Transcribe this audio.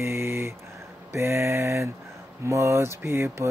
Band. Most people.